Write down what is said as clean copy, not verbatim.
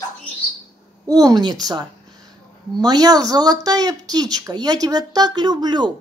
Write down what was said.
Умница! Моя золотая птичка, я тебя так люблю.